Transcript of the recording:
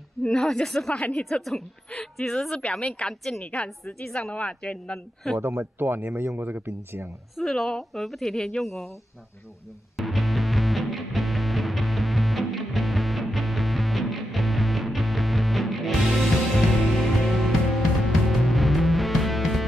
然后就是拍你这种，其实是表面干净，你看，实际上的话就很嫩。我都没多少年没用过这个冰箱了。是咯，我不天天用哦。那不是我用。